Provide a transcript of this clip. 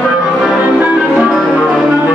(no speech)